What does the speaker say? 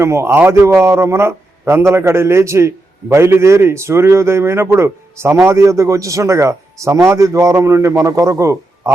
ఆదివారమున పెందలకడి లేచి బయలుదేరి సూర్యోదయమైనప్పుడు సమాధి యొద్దకు వచ్చుచుండగా సమాధి ద్వారం నుండి మన కొరకు.